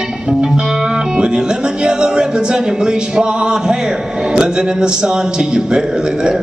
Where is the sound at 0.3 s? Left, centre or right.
Centre.